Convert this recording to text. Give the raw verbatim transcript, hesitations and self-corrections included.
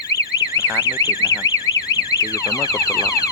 สตาร์ทไม่ติดนะครับ จะหยุดต่อเมื่อกดปลดล็อก